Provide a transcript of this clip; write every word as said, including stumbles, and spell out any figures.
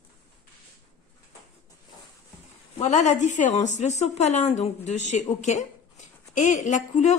Voilà la différence. Le sopalin donc de chez OK et la couleur.